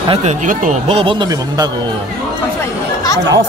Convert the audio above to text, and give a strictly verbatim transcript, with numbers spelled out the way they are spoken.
하여튼 이것도 먹어본 놈이 먹는다고. 잠시만, 이거. 아니, 나왔어.